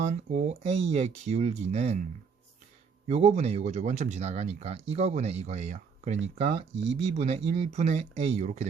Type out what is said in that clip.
OA의 기울기는 요거분의 요거죠. 원점 지나가니까 이거분의 이거예요. 그러니까 2b분의 1분의 A 이렇게.